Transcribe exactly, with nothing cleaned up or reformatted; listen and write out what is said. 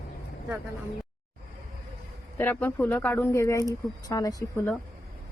जागा लांब. तर आपण फुलं काढून घेऊया. ही खूप छान अशी फुलं.